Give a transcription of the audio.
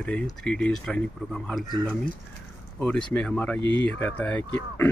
रहे हैं 3 days training programme हर ज़िला में, और इसमें हमारा यही रहता है कि।